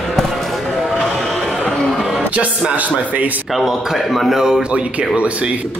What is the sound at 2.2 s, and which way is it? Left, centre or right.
Music, right.